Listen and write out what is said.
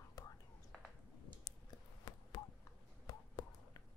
Pompones. Pompón, pompón.